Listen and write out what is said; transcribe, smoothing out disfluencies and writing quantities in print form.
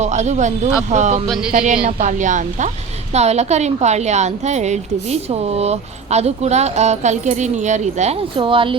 ಅದು ಬಂದು ಕರಿಯಣ್ಣಪಾಳ್ಯ ಅಂತ, ನಾವೆಲ್ಲ ಕರಿಂಪಾಳ್ಯ ಅಂತ ಹೇಳ್ತೀವಿ. ಸೊ ಅದು ಕೂಡ ಕಲ್ಕೆರಿ ನಿಯರ್ ಇದೆ. ಸೊ ಅಲ್ಲಿ.